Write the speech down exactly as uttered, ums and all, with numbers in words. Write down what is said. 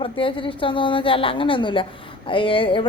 പ്രത്യേകിച്ചൊരു ഇഷ്ടം തോന്നുന്ന വെച്ചാൽ അങ്ങനെയൊന്നുമില്ല.